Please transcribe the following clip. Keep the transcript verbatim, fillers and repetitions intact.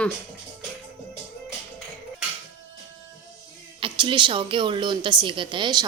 Actually ಶಾವಿಗೆ ಒಳ್ಳು ಅಂತ ಸಿಗುತ್ತೆ.